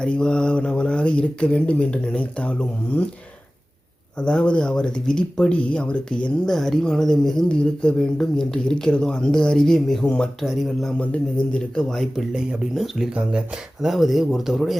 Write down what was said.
அறிவானவனாக இருக்க வேண்டும் என்று நினைத்தாலும், அதாவது அவரது விதிப்படி அவருக்கு எந்த அறிவானது மிகுந்து இருக்க வேண்டும் என்று இருக்கிறதோ அந்த அறிவே மிகும், மற்ற அறிவெல்லாம் வந்து மிகுந்திருக்க வாய்ப்பில்லை அப்படின்னு சொல்லியிருக்காங்க. அதாவது ஒருத்தவருடைய